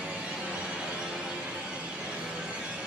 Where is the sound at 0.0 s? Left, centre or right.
Right.